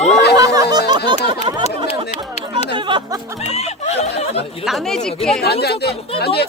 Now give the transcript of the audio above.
끝났네. 남의 집게. 안 돼, 안 돼, 안 돼.